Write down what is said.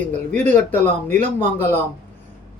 வீடு கட்டலாம், நிலம் வாங்கலாம்.